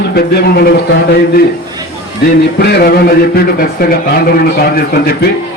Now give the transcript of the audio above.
పెద్దేముల్ మండలం స్టార్ట్ అయింది. దీన్ని ఇప్పుడే రవాణా చెప్పిండు, ఖచ్చితంగా తాండూరులో స్టార్ట్ చేస్తామని చెప్పి.